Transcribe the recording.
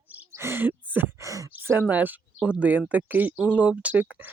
Це наш один такий уловчик.